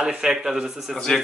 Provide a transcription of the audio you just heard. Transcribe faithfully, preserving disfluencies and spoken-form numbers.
Effekt, also das ist jetzt Also ihr